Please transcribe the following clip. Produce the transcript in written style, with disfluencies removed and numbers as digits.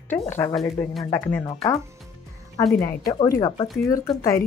റവ ലഡു എങ്ങനെ ഉണ്ടാക്കുന്നതെന്ന് നോക്കാം. അതിനായിട്ട് ഒരു കപ്പ് തീർത്തും തരി